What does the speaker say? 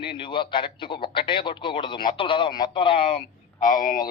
నువ్వు కరెక్ట్ ఒక్కటే పట్టుకోకూడదు, మొత్తం చదవాలి. మొత్తం.